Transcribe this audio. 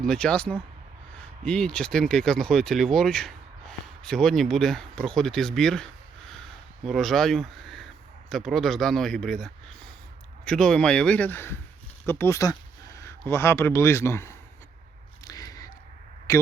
Одночасно. І частинка, яка знаходиться ліворуч, сьогодні буде проходити збір врожаю та продаж даного гібрида. Чудовий має вигляд капуста. Вага приблизно.